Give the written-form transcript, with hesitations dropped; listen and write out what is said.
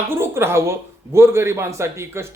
जागरूक राहावं, गोरगरिबांसाठी कष्ट.